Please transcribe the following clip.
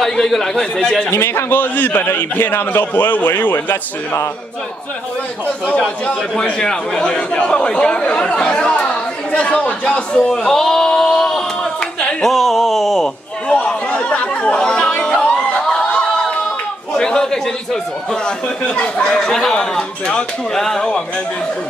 一个一个来，快点，谁先？你没看过日本的影片，他们都不会闻一闻再吃吗？最后一口喝下去，会先啦，会先，会回甘。这时候我就要说了。哦，真的。哦哦哦！哇，大口啊！先喝可以先去厕所。然后吐的时候往那边吐。